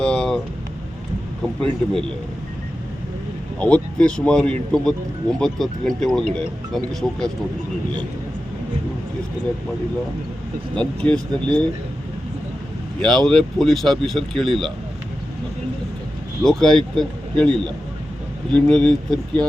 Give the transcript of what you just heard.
Complaint ಮೇಲೆ ಅವತ್ತೇ ಸುಮಾರು 8, 9, 9, 10 ಗಂಟೆ ಒಳಗಡೆ ನನಗೆ show cause notice ready ಆಯಿತು. ಇವ್ರ ಕೇಸ್ನಲ್ಲಿ ಯಾಕೆ ಮಾಡಿಲ್ಲ? ನನ್ನ ಕೇಸ್ನಲ್ಲಿ ಯಾವುದೇ ಪೊಲೀಸ್ ಆಫೀಸರ್ ಕೇಳಿಲ್ಲ, ಲೋಕಾಯುಕ್ತ ಕೇಳಿಲ್ಲ, ಪ್ರಿಲಿಮಿನರಿ ತನಿಖೆ.